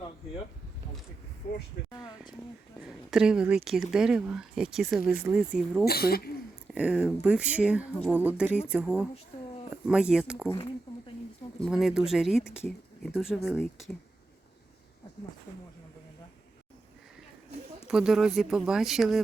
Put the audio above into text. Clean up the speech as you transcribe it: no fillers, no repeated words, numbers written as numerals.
Here, I'll take the first Три великих дерева, які завезли з Європи бивші володарі цього маєтку. Вони дуже рідкі і дуже великі. По дорозі побачили.